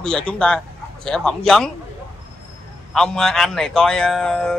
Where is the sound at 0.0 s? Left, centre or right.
Centre.